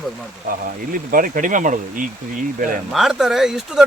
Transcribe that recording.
ಮಾಡ್ಬೋದು. ಇಲ್ಲಿ ಬಾರಿ ಕಡಿಮೆ ಮಾಡೋದು ಈ ಬೆಳೆಯನ್ನು. ಮಾಡ್ತಾರೆ ಇಷ್ಟು ದೊಡ್ಡ.